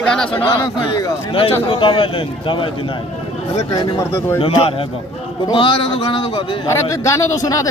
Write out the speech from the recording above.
गाना सुना। नहीं, इसको दवाई देना है। अरे कहीं नहीं मरते तो बीमार है, बीमार है तो गाना तो गा दे। अरे तो गाना तो सुना दे।